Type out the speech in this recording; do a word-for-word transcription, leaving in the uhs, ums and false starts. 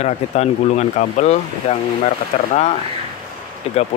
Rakitan gulungan kabel yang merek Eterna tiga puluh.